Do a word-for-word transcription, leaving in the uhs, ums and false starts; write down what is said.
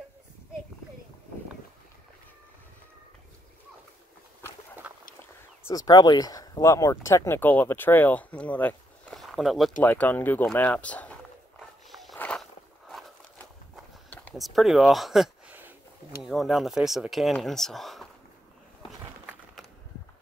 This is probably a lot more technical of a trail than what I what it looked like on Google Maps. It's pretty well. You're going down the face of a canyon, so.